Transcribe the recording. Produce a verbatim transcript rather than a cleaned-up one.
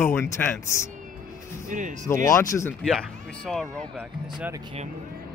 Intense. It is. And The launch isn't, yeah. We saw a rollback. Is that a camel?